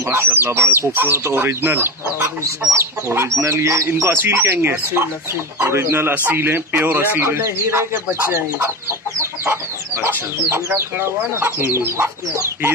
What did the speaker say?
माशाल्लाह बड़े खूबसूरत ओरिजिनल। ओरिजिनल ये इनको असील कहेंगे? ओरिजिनल असील हैं, प्योर असील हैं। हीरे के बच्चे हैं ये। अच्छा, हीरा खड़ा हुआ ना।